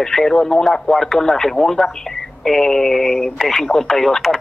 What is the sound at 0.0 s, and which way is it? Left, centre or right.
Speech, centre.